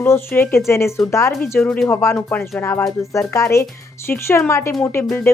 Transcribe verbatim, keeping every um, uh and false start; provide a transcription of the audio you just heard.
છે કે જેને સુધારવી જરૂરી હોવાનું પણ જણાવાયું હતું. સરકારે શિક્ષણ માટે મોટી બિલ્ડિંગ.